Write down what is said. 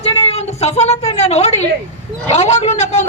ಯೋಜನೆಯ ಒಂದು ಸಫಲತೆಯನ್ನ ನೋಡಿ ಯಾವಾಗ್ಲೂ ನಮ್ಮ ಒಂದು.